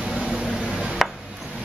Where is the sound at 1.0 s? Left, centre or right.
Centre.